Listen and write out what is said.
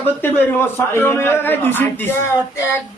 করতে পারি, চট্টগ্রামে 2 সিট দিছি। এক।